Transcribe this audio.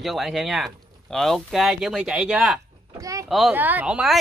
Cho các bạn xem nha. Rồi ok, chuẩn bị chạy chưa? Ừ, nổ máy.